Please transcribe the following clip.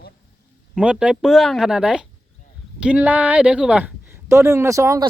หมดได้เปลืองขนาดใด กินหลายเด้ คือว่าโตหนึ่งนะสองกระ